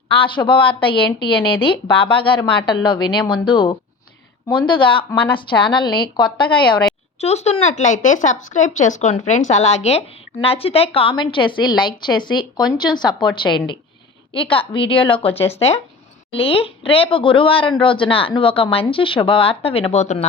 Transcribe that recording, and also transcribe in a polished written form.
ఆ శుభవార్త ఏంటి అనేది బాబాగారి మాటల్లో వినే ముందుగా మన ఛానల్ని కొత్తగా ఎవరైనా చూస్తున్నట్లయితే సబ్స్క్రైబ్ చేసుకోండి ఫ్రెండ్స్. అలాగే నచ్చితే కామెంట్ చేసి లైక్ చేసి కొంచెం సపోర్ట్ చేయండి. ఇక వీడియోలోకి వచ్చేస్తే, రేపు గురువారం రోజున నువ్వు ఒక మంచి శుభవార్త వినబోతున్నావు.